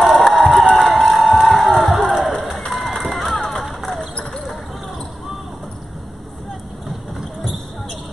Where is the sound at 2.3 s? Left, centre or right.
Centre.